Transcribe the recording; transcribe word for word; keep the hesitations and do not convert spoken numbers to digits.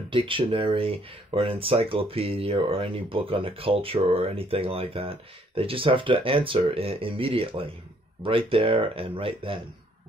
Dictionary or an encyclopedia or any book on a culture or anything like that. They just have to answer immediately, right there and right then.